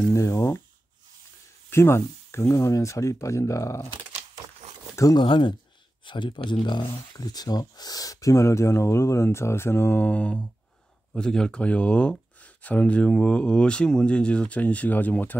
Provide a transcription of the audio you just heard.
네요. 비만, 건강하면 살이 빠진다. 건강하면 살이 빠진다. 그렇죠. 비만을 대하는 올바른 자세는 어떻게 할까요? 사람들이 무엇이 문제인지조차 인식하지 못한.